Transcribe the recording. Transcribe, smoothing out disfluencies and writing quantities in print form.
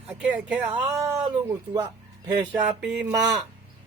အခက်အခဲအားလုံးကို သူက ဖယ်ရှားပြီးမှ။